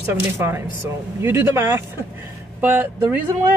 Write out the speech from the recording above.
$75, so you do the math. But the reason why